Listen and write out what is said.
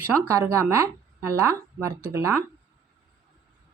கருகாமல் நல்லா வறுத்துக்கலாம்.